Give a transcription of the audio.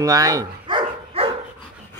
Ai.